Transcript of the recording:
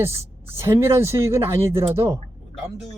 세밀한 수익은 아니더라도 남들.